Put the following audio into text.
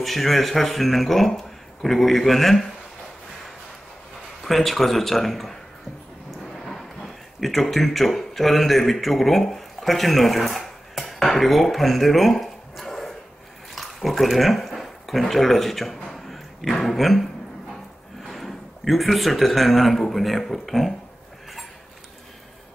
시중에서 살 수 있는 거, 그리고 이거는 프렌치 컷으로 자른 거. 이쪽 등 쪽 자른 데 위쪽으로 칼집 넣어줘요. 그리고 반대로 꺾어줘요. 그럼 잘라지죠. 이 부분 육수 쓸 때 사용하는 부분이에요, 보통.